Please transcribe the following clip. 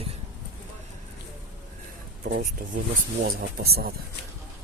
Просто вынос мозга Passat.